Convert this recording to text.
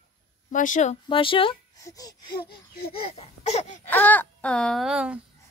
বসো বসো।